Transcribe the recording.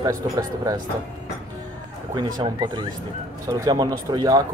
Presto, presto, presto. E quindi siamo un po' tristi. Salutiamo il nostro Jaco.